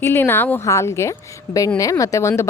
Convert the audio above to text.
ಇಲ್ಲಿ ನಾವು ಹಾಲಿಗೆ ಬೆಣ್ಣೆ ಮತ್ತು ಒಂದು.